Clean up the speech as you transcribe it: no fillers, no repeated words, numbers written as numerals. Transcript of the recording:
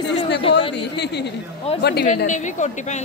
इसने खोल दी। और बॉडी बिल्डर ने भी कोटी पहन।